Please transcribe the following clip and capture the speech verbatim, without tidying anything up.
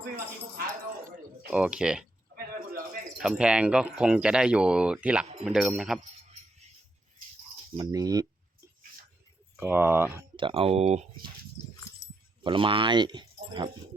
โอเค กำแพงก็คงจะได้อยู่ที่หลักเหมือนเดิมนะครับ วันนี้ ก็จะเอา ผลไม้ครับ